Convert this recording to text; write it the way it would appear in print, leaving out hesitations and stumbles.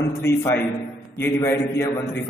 135, ये डिवाइड किया 135।